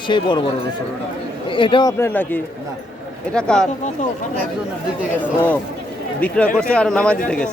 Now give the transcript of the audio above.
সেই বড় বড় রসুন। এটাও আপনার নাকি? না। এটা কার? একজন দিতে গেছে। ও, বিক্রয় করছে আর নামাই দিতে গেছে।